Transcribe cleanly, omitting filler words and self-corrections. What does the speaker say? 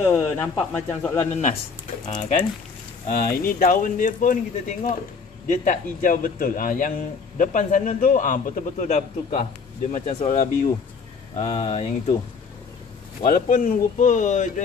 Nampak macam seolah nenas. Kan? Ini daun dia pun kita tengok dia tak hijau betul. Yang depan sana tu betul-betul dah bertukar. Dia macam seolah biru. Yang itu. Walaupun rupa dia